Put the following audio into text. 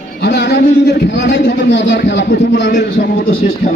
আর আগামী দিনের খেলাটাই হবে মজার খেলা, প্রথম রাউন্ডের সম্ভবত শেষ খেলা।